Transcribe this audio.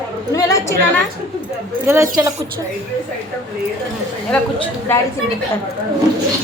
నువ్వు ఎలా వచ్చి నాన్న? ఎలా వచ్చి ఎలా కూర్చో, ఎలా కూర్చో, డాడీ తినిపిస్తాను.